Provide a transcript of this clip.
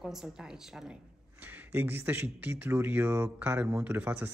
Consulta aici la noi. Există și titluri care în momentul de față.